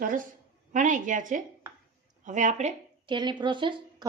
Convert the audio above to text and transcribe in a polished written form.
સરસ વણાઈ ગયા છે. હવે આપણે તેલની પ્રોસેસ.